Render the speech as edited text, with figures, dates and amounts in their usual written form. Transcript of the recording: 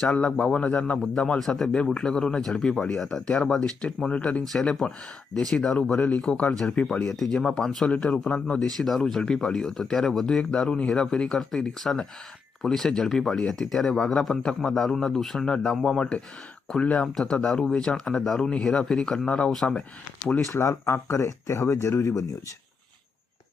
4,52,000ના મુદ્દામાલ સાથે બે બુટલેગરોને ઝડપી પાડ્યા હતા. ત્યારબાદ સ્ટેટ મોનિટરિંગ સેલે પણ દેશી દારૂ ભરેલ ઇકો કાર ઝડપી પાડી હતી, જેમાં 500 લીટર ઉપરાંતનો દેશી દારૂ ઝડપી પાડ્યો હતો. ત્યારે વધુ એક દારૂની હેરાફેરી કરતી રિક્ષાને પોલીસે ઝડપી પાડી હતી. ત્યારે વાગરા પંથકમાં દારૂના દૂષણને ડામવા માટે ખુલ્લેઆમ થતા દારૂ વેચાણ અને દારૂની હેરાફેરી કરનારાઓ સામે પોલીસ લાલ આંખ કરે તે હવે જરૂરી બન્યું છે.